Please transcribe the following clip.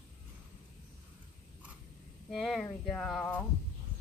There we go.